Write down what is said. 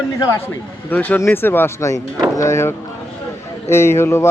নিচে বাস নাই। 200-র নিচে বাস নাই। যাই হোক, এই হলো।